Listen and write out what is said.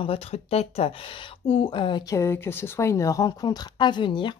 Votre tête ou que ce soit une rencontre à venir.